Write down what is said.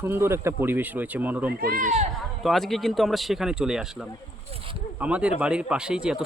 সুন্দর একটা পরিবেশ রয়েছে, মনোরম পরিবেশ। তো আজকে কিন্তু আমরা সেখানে চলে আসলাম। আমাদের বাড়ির পাশেই যে এত